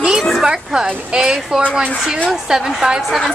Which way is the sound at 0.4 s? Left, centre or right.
Centre.